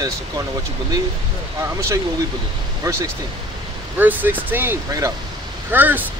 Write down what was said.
According to what you believe. All right, I'm going to show you what we believe. Verse 16. Verse 16. Bring it up. Cursed